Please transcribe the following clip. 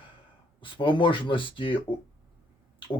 Спроможності.